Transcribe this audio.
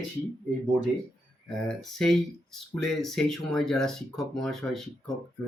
এই বোর্ডে সেই স্কুলে সেই সময় যারা শিক্ষক মহাশয়, শিক্ষক।